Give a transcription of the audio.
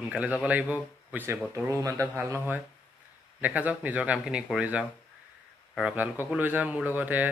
সোনকালে যাব লাগিব, অৱশ্যে বতৰো ইমান এটা ভাল নহয়। দেখা যাওক, নিজৰ কামখিনি কৰি যাওঁ আৰু আপোনালোককো লৈ যাম মোৰ লগতে।